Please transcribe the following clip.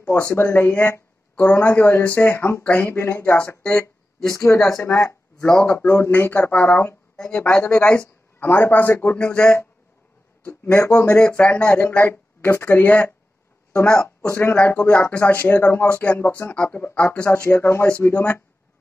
Possible नहीं है। Corona की वजह से हम कहीं भी नहीं जा सकते, जिसकी वजह से मैं व्लॉग अपलोड नहीं कर पा रहा हूँ। By the way guys, हमारे पास एक गुड न्यूज़ है। तो मेरे को मेरे एक फ्रेंड ने ring light gift करी है, तो मैं उस रिंग लाइट को भी आपके साथ शेयर करूंगा, उसकी अनबॉक्सिंग आपके साथ शेयर करूंगा इस वीडियो में।